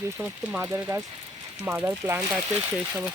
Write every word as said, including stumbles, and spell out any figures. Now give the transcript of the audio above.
যে সমস্ত মাদার গাছ, মাদার প্লান্ট আছে, সেই সমস্ত।